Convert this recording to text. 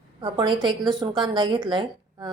आपण इथे एक लसूण कांदा घेतला आहे.